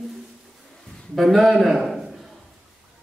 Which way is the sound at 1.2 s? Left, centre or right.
Centre.